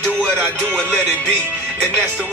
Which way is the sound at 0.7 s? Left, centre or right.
Centre.